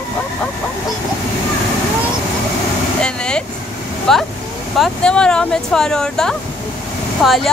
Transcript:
Evet. Bak. Bak ne var Ahmet Fare orada? Palyaço.